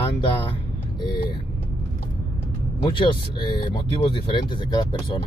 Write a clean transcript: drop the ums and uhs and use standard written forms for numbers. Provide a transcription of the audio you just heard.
Anda, muchos motivos diferentes de cada persona.